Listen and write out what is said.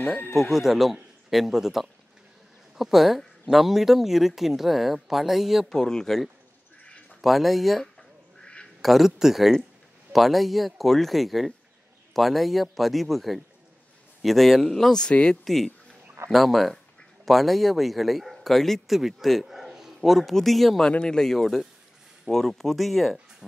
புகுதலும் என்பது தான். அப்போ நம்மிடம் இருக்கின்ற பழைய பொருள்கள், பழைய கருத்துகள், பழைய கொள்கைகள், பழைய பதிவுகள், இதையெல்லாம் சேர்த்தி நாம் பழையவைகளை கழித்து விட்டு ஒரு புதிய மனநிலையோடு ஒரு புதிய